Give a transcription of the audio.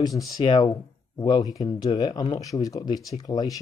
And see how well he can do it. I'm not sure he's got the articulation.